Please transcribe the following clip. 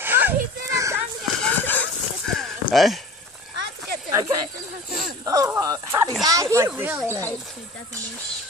Oh, he didn't have time to get down to basketball. Eh? I had to get down. Okay. He didn't have time. Oh, how do you Dad, he like this really hates you, doesn't he?